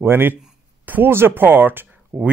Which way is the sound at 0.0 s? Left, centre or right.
Right.